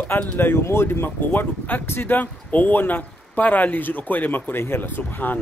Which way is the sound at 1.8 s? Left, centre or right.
Left.